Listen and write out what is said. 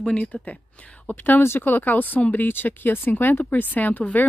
Bonito até. Optamos de colocar o sombrite aqui a 50% vermelho.